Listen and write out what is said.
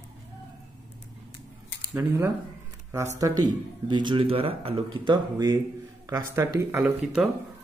ଜାଣିହେଲା? ରାସ୍ତାଟି ବିଜୁଳି ଦ୍ୱାରା ଆଲୋକିତ ହୁଏ। ରାସ୍ତାଟି ଆଲୋକିତ।